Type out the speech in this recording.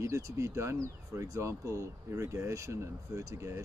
Needed to be done, for example, irrigation and fertigation.